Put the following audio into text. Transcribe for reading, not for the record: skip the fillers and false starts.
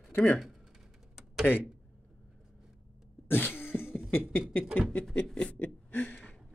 Come here. Hey.